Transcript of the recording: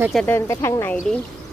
เราจะเดินไปทางไหนดี